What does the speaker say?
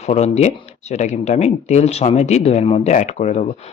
ফোড়ন দিয়ে সেটা কিন্তু আমি তেল সমেতই দইয়ের মধ্যে অ্যাড করে দেবো।